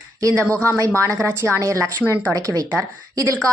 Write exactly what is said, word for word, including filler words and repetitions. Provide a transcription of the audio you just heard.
இந்த முகாமை மாநகராட்சி ஆணையர் லட்சுமணன் தொடக்கி வைத்தார். இதில்.